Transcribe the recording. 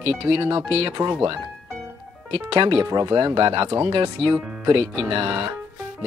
It will not be a problem. It can be a problem, but as long as you put it in a